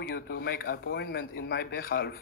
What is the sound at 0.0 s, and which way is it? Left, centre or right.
Speech, left.